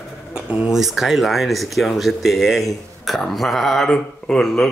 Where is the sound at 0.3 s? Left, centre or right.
Centre.